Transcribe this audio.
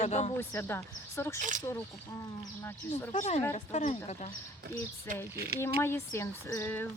Да. Бабуся, да. 46-го року, по-моєму, вона чи Ну, старенька, 44-го. старенька, да. І це, і має син.